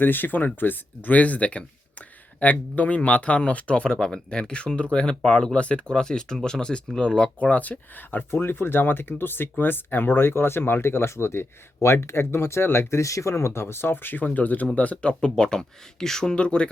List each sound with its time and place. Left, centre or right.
0.0 s speech: left
3.9 s speech: centre; by 8.2 s left
8.3 s speech: left
13.0 s speech: left; by 16.6 s centre